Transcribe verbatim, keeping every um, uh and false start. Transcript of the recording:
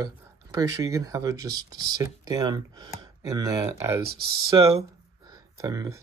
I'm pretty sure you can have her just sit down in there as so. If I move